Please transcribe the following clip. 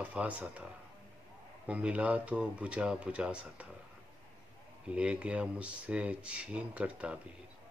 सा था, वो मिला तो बुझा बुझा सा था, ले गया मुझसे छीन कर ताबीर।